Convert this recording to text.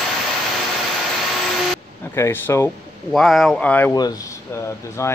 Okay, so while I was designing